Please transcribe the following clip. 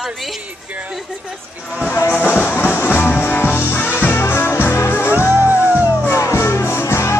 Speed, girl. Super speed.